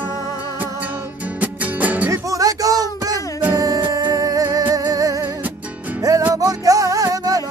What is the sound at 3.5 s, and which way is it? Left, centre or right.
Music, right.